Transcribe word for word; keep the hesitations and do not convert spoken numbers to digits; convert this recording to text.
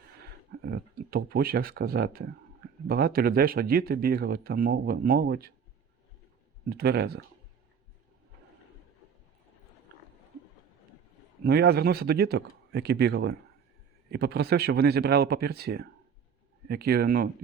е, толпу, чи як сказати. Багато людей, що діти бігали, там молодь, нетвереза. Ну, я звернувся до діток, які бігали, і попросив, щоб вони зібрали папірці, які, ну,